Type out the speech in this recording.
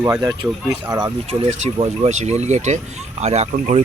2024। আর আমি চলে এসেছি বজবজ রেলগেটে। আর এখন ঘড়ি।